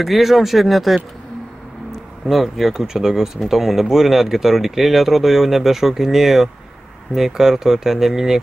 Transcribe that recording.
Grįžom šiaip ne taip. Nu, jokių čia daugiau simptomų nebuvo ir netgi ta rodyklėlė atrodo jau nebešokinėjo nei karto, ten nemynė.